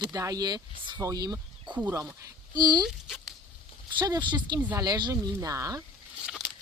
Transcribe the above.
Oddaję swoim kurom. I przede wszystkim zależy mi na